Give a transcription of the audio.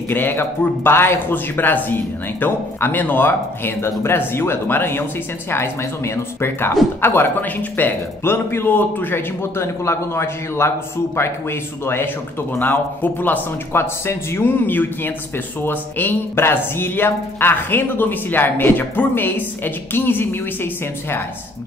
Segrega por bairros de Brasília, né? Então, a menor renda do Brasil é do Maranhão, R$ 600 mais ou menos per capita. Agora, quando a gente pega Plano Piloto, Jardim Botânico, Lago Norte, Lago Sul, Parkway, Sudoeste, Octogonal, população de 401.500 pessoas em Brasília, a renda domiciliar média por mês é de R$ 15.600.